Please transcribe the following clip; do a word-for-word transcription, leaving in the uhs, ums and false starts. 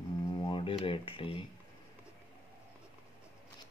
Moderately.